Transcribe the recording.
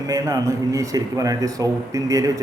സിനിമയെന്നാണ് ഇനി ശരിക്കും പറയുകയാണെങ്കിൽ സൗത്ത് ഇന്ത്യയിൽ വെച്ച്.